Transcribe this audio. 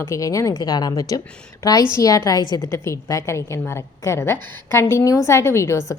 നോക്കിക്കഴിഞ്ഞാൽ നിങ്ങൾക്ക് കാണാൻ പറ്റും. ട്രൈ ചെയ്യുക, ട്രൈ ചെയ്തിട്ട് ഫീഡ്ബാക്ക് അറിയിക്കാൻ മറക്കരുത്. കണ്ടിന്യൂസ് ആയിട്ട് വീഡിയോസ്.